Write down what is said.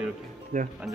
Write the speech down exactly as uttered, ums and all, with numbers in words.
이렇게. Yeah.